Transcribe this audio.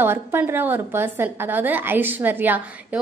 Work பண்ணுற ஒரு person, அதாவது ஐஸ்வர்யா.